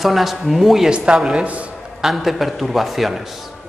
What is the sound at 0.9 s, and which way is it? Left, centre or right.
Speech, centre.